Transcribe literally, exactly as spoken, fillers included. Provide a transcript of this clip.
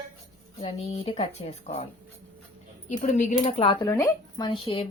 ఇలా నీట్గా కట్ చేసుకోవాలి. ఇప్పుడు మిగిలిన క్లాత్లోనే మనం షేప్.